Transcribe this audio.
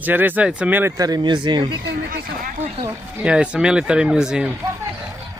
Jereza, it's a military museum. Can we take a photo? Yeah, it's a military museum.